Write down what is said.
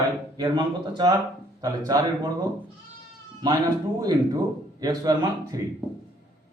এর মান কত? চার। তাহলে চারের বর্গ minus two into x এর মান থ্রি।